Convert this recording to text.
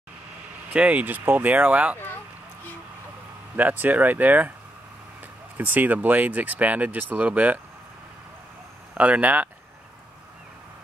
Okay, you just pulled the arrow out. That's it right there. You can see the blades expanded just a little bit. Other than that,